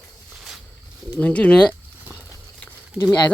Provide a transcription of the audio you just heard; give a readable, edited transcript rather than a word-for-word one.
Nws ntswj, ntswj me ais.